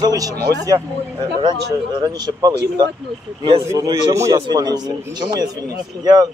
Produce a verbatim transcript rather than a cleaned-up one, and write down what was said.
Залишимо. Ось я е, раніше, раніше палив, да? Я звіль... Ну, ну, я Чому я щас звільнився? палю. Чому я звільнився? Я